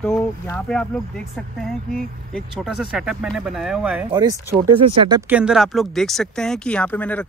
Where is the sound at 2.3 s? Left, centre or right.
Centre.